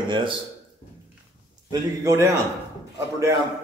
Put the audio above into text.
This, then you can go down, up or down.